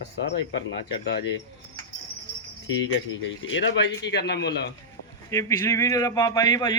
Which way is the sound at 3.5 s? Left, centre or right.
Left.